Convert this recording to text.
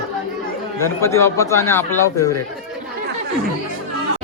गणपती बाप्पाचा आणि आपला फेवरेट.